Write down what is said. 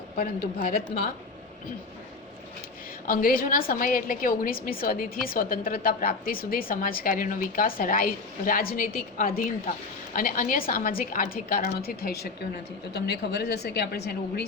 પરંતુ ભારતમાં અંગ્રેજોના સમય એટલે કે 19મી સદીથી સ્વતંત્રતા પ્રાપ્તિ સુધી સમાજ કાર્યોનો વિકાસ રાજનૈતિક આધીનતા અને અન્ય સામાજિક આર્થિક કારણોથી થઈ શક્યો નથી. તો તમને ખબર જ હશે કે આપણે જ્યારે 19